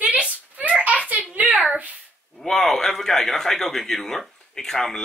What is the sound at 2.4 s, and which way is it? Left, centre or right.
A man's voice, centre.